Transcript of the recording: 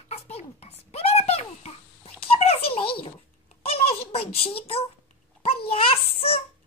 As perguntas. Primeira pergunta. Por que brasileiro elege bandido, palhaço,